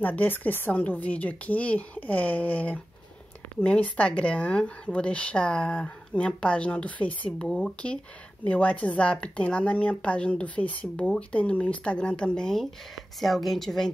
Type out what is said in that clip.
Na descrição do vídeo aqui, meu Instagram, vou deixar minha página do Facebook, meu WhatsApp tem lá na minha página do Facebook, tem no meu Instagram também. Se alguém tiver